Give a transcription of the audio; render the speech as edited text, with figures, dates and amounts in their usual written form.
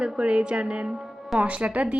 করেই জানেন। মশলাটা।